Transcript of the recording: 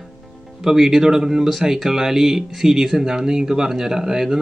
അപ്പോൾ വീഡിയോ തുടങ്ങുന്നതിന് മുമ്പ് cycle rally series എന്താണെന്ന് നിങ്ങൾക്ക് പറഞ്ഞുതരാം. അതായത്